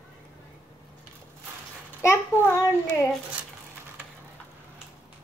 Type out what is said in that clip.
That.